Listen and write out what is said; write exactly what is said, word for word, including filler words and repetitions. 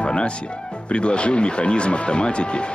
Афанасьев предложил механизм автоматики.